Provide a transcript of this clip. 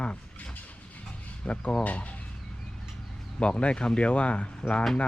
าก แล้วก็ บอกได้คำเดียวว่าร้านน่า